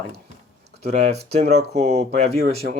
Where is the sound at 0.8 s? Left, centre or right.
Right.